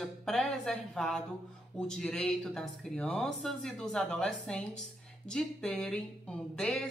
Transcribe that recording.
Preservado o direito das crianças e dos adolescentes de terem um